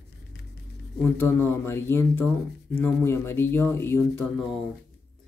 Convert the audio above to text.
Un tono amarillento, no muy amarillo, y un tono.